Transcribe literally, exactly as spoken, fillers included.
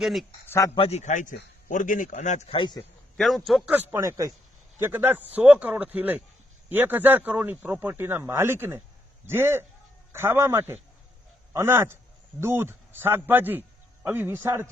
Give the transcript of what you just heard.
Organic શાકભાજી ખાય છે, ઓર્ગેનિક અનાજ ખાય છે, ત્યારે હું ચોક્કસપણે કહીશ કે કદાચ સો કરોડથી લઈ એક હજાર કરોડની પ્રોપર્ટીના માલિકને જે ખાવા માટે અનાજ, દૂધ, શાકભાજી આવી વિશાળ.